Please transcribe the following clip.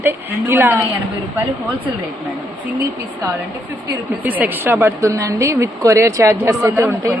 ఇలా 280 రూపాయలు wholesale rate madam. Single piece కావాలంటే 50 రూపీస్ ఎక్స్ట్రా పడుతుందండి. With courier charges అయితే ఉంటాయి.